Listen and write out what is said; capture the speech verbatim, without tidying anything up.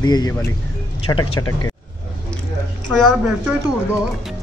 दी है ये वाली छटक छटक के। तो यार मिर्चों ही तोड़ दो।